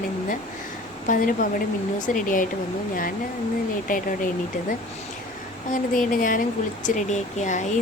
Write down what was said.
ഇന്ന്. അപ്പോൾ അതിന് പോകാൻ വേണ്ടി മിന്നൂസ് റെഡിയായിട്ട് വന്നു. ഞാൻ ഇന്ന് ലേറ്റായിട്ടവിടെ എണീറ്റത്. അങ്ങനെ തേണ്ട ഞാനും കുളിച്ച് റെഡിയൊക്കെ ആയി.